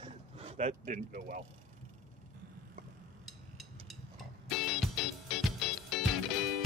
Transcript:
That didn't go well.